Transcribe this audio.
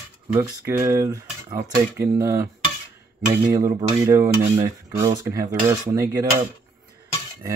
Looks good. I'll take and make me a little burrito, and then the girls can have the rest when they get up.